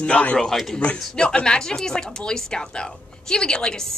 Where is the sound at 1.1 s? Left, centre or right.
Centre.